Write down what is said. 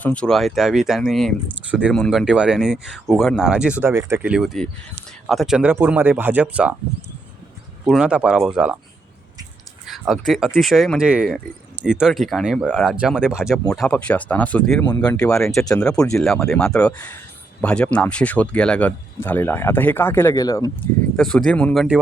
सुरू आहे. त्यावेळी त्यांनी सुधीर मुनगंटीवार यांनी उघड नाराजीसुद्धा व्यक्त केली होती. आता चंद्रपूरमध्ये भाजपचा पूर्णतः पराभव झाला. अगदी अतिशय म्हणजे इतर ठिकाणी राज्यामध्ये भाजप मोठा पक्ष असताना सुधीर मुनगंटीवार यांच्या चंद्रपूर जिल्ह्यामध्ये मात्र भाजप नामशेष होत गेल्यागत झालेला आहे. आता हे का केलं गेलं? तर सुधीर मुनगंटीवार.